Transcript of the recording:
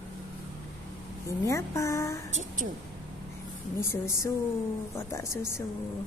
Ini apa? Cucu. Ini susu, kotak susu.